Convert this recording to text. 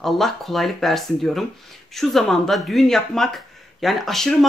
Allah kolaylık versin diyorum. Şu zamanda düğün yapmak yani aşırı